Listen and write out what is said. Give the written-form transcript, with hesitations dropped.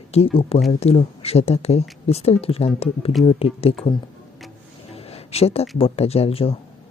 কি উপহার দিল শ্বেতাকে, বিস্তারিত জানতে ভিডিওটি দেখুন। শ্বেতা ভট্টাচার্য।